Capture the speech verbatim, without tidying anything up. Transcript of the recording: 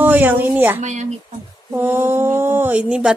Yang ini ya? Sama yang hitam. Oh, ini.